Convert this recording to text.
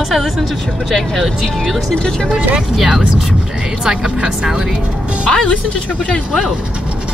I listen to Triple J Kayla. Do you listen to Triple J? Yeah, I listen to Triple J. It's like a personality. I listen to Triple J as well.